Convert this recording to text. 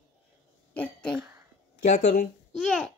क्या करूं? ये।